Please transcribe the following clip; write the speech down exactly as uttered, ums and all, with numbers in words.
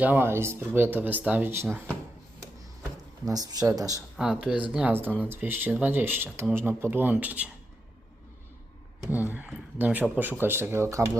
Działa i spróbuję to wystawić na, na sprzedaż. A, tu jest gniazdo na dwieście dwadzieścia, to można podłączyć. Hmm. Będę musiał poszukać takiego kabla.